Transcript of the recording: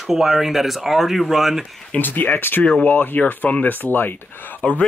Wiring that is already run into the exterior wall here from this light.